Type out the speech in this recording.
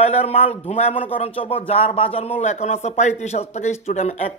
কয়েলের মাল ধুমায় মনে করেন চলবো, যার বাজার মূল্য এখন আছে 35,000 টাকা স্টুডিয়াম। 1